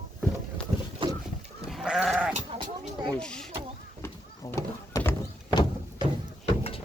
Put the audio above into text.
오이씨.